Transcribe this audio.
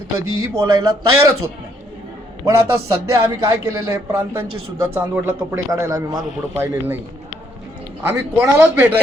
कधीही बोलायला तयारच होत नाही. पण आता सध्या आम्ही काय केलेलं आहे, प्रांतांचे सुद्धा चांदवडला कपडे काढायला आम्ही मागं पुढे पाहिलेलं नाही. आम्ही कोणालाच भेटायला.